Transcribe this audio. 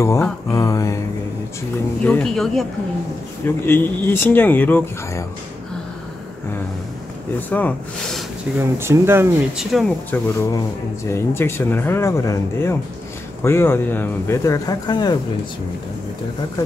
요거, 아, 예, 여기 두 개인데 여기 아픈 여기 이 신경이 이렇게 가요. 아. 그래서 지금 진단 및 치료 목적으로 이제 injection을 하려고 그러는데요. 거기가 어디냐면 medial calcaneal branch입니다. Medial.